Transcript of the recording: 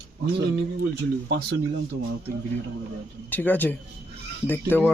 নিবি বলছিলি। 500 নিলাম তোমার থেকে ভিডিওটা করে দেওয়ার জন্য। ঠিক আছে, দেখতে।